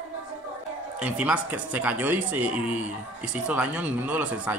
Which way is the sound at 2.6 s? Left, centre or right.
Left.